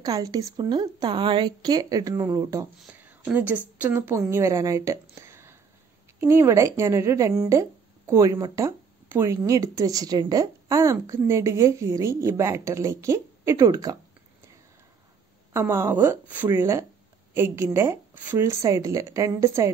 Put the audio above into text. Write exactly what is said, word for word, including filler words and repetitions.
കാൽ ടീസ്പൂണ് താഴേക്ക് ഇടണുള്ളൂ കേട്ടോ, ഒന്ന് ജസ്റ്റ് ഒന്ന് പൊങ്ങി വരാനായിട്ട്. ഇനി ഇവിടെ ഞാനൊരു രണ്ട് കോഴിമുട്ട പുഴുങ്ങി എടുത്ത് വെച്ചിട്ടുണ്ട്. അത് നമുക്ക് നെടുകെ കീറി ഈ ബാറ്ററിലേക്ക് ഇട്ട് കൊടുക്കാം. ആ മാവ് ഫുള്ള് എഗ്ഗിന്റെ ഫുൾ സൈഡിൽ രണ്ട് സൈഡ്.